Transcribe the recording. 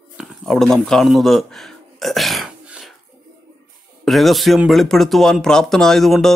അവിടെ നാം കാണുന്നത് രഹസ്യം വെളിപ്പെടുത്തുവാൻ പ്രാപ്തനായതുകൊണ്ട്.